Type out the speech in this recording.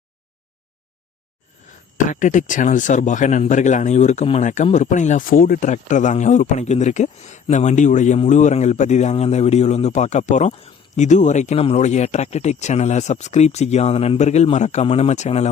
Tractor Tech channel சார்பாக நண்பர்கள் அனைவருக்கும் வணக்கம். விற்பனையில் ஃபோர்டு டிராக்டர் தாங்க விற்பனைக்கு வந்திருக்கு. இந்த வண்டியுடைய முழு விவரங்கள் பற்றி தாங்க இந்த வீடியோவில் வந்து பார்க்க போகிறோம். இது வரைக்கும் நம்மளுடைய டிராக்டர்டெக் சேனலை சப்ஸ்கிரைப் செய்யாத நண்பர்கள் மறக்காம நம்ம சேனலை